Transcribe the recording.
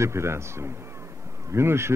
Prensim, gün ışığı.